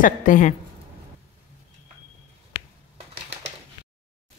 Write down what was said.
सकते हैं।